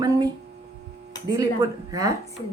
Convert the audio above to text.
Man mi. Dili Sila. pod, ha? Sila.